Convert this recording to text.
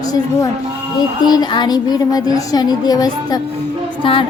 भुवन येथील आणि बीडमधील शनी देवस्थान.